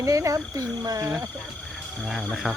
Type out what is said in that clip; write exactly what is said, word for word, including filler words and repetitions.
แนะนำปิงมา อ่านะครับ